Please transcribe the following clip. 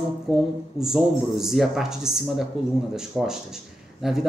com os ombros e a parte de cima da coluna, das costas. Na vida